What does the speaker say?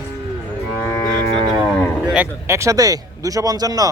একসাথে 255।